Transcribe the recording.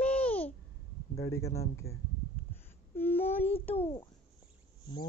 गाड़ी का नाम क्या है? मोन्टू।